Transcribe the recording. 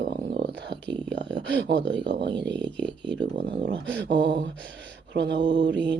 왕노릇하기 위하여 너희가 왕이 되기를 원하노라. 그러나 우리.